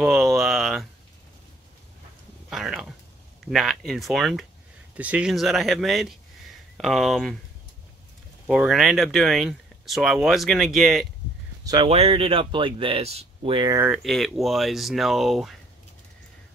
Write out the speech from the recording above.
Well, I don't know, not informed decisions that I have made. What we're gonna end up doing, so I was gonna get, so I wired it up like this, where it was no